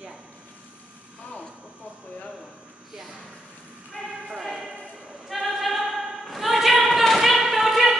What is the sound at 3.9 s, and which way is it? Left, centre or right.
Speech, centre.